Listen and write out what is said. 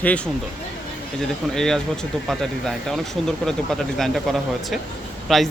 সেই সুন্দর। এই যে দেখুন, এই আসবে হচ্ছে দোপাট্টা ডিজাইনটা, অনেক সুন্দর করে দোপাট্টা ডিজাইনটা করা হয়েছে। প্রাইস।